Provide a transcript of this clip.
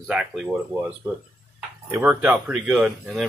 Exactly what it was, but it worked out pretty good. And then